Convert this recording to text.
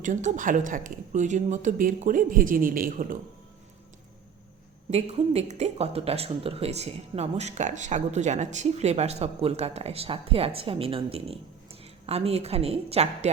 পর্যন্ত ভালো থাকে। প্রয়োজন মতো বের করে ভেজে নিলেই হলো। দেখুন দেখতে কতটা সুন্দর হয়েছে। নমস্কার, স্বাগত জানাচ্ছি ফ্লেভার্স অফ কলকাতায়। সাথে আছে আমি নন্দিনী। আমি এখানে 4টে।